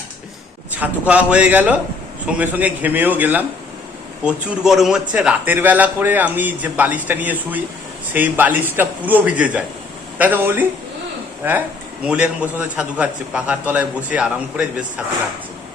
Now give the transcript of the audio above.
ছাতু খাওয়া হয়ে গেল, সঙ্গে সঙ্গে ঘেমেও গেলাম। প্রচুর গরম হচ্ছে। রাতের বেলা করে আমি যে বালিশটা নিয়ে শুই সেই বালিশটা পুরো ভিজে যায়, তাই তো মৌলি? হ্যাঁ, মৌলি এখন বসে বসে ছাতু খাচ্ছে, পাখার তলায় বসে আরাম করে বেশ ছাতু খাচ্ছে।